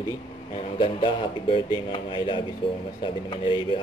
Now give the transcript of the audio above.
Ayan, ang ganda, happy birthday mama, I love you so much. Sabi naman ni Rayver.